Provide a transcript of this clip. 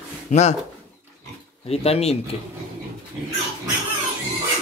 На, вітамінки.